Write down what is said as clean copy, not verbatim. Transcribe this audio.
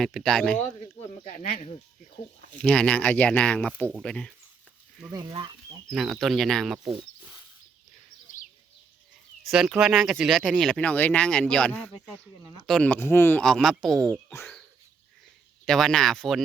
ไปตายไหม โอ้ย ไปกวนมันกะนั่นเหรอ ไปคุ เนี่ยนางเอายานางมาปลูกด้วยนะ บ่แม่นละ นางเอาต้นยานางมาปลูก สวนครัวนางก็สิเหลือแค่นี้แหละพี่น้องเอ้ย นางอันหย่อน ไปใส่ที่นั่นเนาะ ต้นหมากฮุ่งออกมาปลูก แต่ว่าหน้าฝน